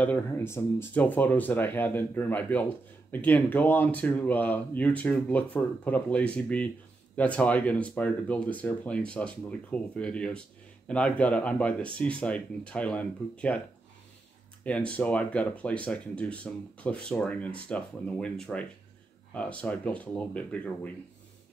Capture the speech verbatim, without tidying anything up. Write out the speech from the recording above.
And some still photos that I had in, during my build. Again, go on to uh, YouTube, look for, put up Lazy Bee. That's how I get inspired to build this airplane. Saw some really cool videos. And I've got a, I'm by the seaside in Thailand, Phuket. And so I've got a place I can do some cliff soaring and stuff when the wind's right. Uh, so I built a little bit bigger wing.